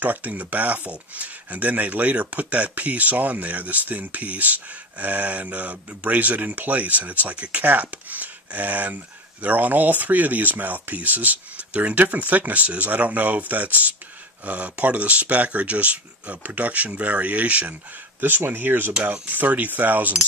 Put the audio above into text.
Constructing the baffle, and then they later put that piece on there, this thin piece, and braze it in place, and it's like a cap. And they're on all three of these mouthpieces. They're in different thicknesses. I don't know if that's part of the spec or just production variation. This one here is about 30,000.